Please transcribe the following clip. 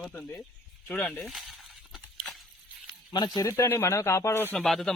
జరుగుతుంది. చూడండి, మన చరిత్రని మనం కాపాడవలసిన బాధ్యత.